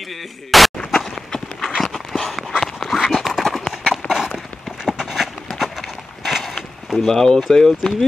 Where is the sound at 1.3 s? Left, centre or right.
Left.